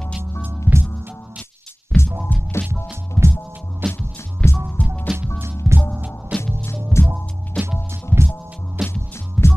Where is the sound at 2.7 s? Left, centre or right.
Right.